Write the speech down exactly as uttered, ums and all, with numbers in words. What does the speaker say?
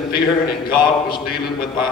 Fearing, and God was dealing with my